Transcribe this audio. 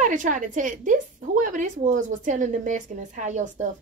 Somebody tried to tell this, whoever this was telling the Mexicans how your stuff